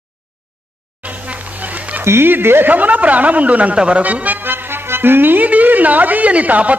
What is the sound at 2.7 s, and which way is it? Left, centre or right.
A woman's voice, right.